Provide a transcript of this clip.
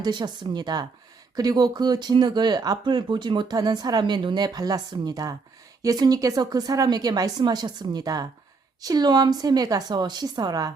만드셨습니다. 그리고 그 진흙을 앞을 보지 못하는 사람의 눈에 발랐습니다. 예수님께서 그 사람에게 말씀하셨습니다. 실로암 샘에 가서 씻어라.